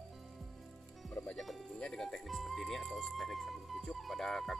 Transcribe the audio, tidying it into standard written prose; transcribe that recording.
Meremajakan kebunnya dengan teknik seperti ini atau teknik sambung pucuk pada.